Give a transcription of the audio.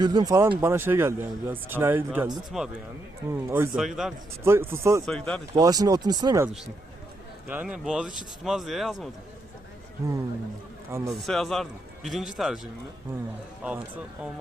Güldüm falan bana şey geldi yani, biraz kinayeli geldi. Tutmadı yani. O yüzden. Tutsa giderdik. Tutsa Tutsa giderdik. Boğaziçi'nin otun üstüne mi yazmıştın? Yani Boğaziçi tutmaz diye yazmadım. Anladım. Tutsa yazardım. Birinci tercihimdi. Altı olmaz.